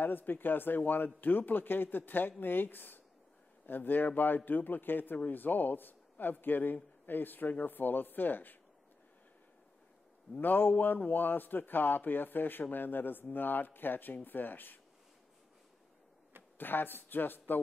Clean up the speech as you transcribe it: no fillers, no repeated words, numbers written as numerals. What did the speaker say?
That is because they want to duplicate the techniques and thereby duplicate the results of getting a stringer full of fish. No one wants to copy a fisherman that is not catching fish. That's just the